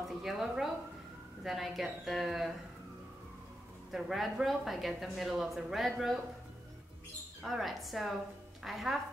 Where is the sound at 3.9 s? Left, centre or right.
Centre.